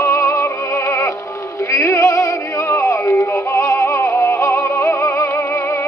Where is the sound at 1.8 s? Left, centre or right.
Left.